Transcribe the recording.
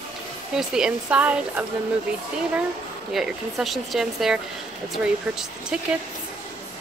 Here's the inside of the movie theater. You got your concession stands there. That's where you purchase the tickets.